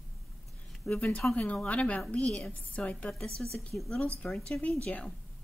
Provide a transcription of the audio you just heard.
We've been talking a lot about leaves, so I thought this was a cute little story to read you.